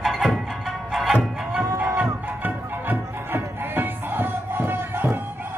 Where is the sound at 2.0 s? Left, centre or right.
Right.